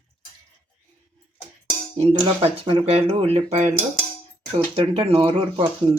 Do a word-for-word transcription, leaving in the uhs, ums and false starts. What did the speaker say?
ఇందులో పచ్చిమిరపకాయలు, ఉల్లిపాయలు చూస్తుంటే నోరు ఊరిపోతుంది.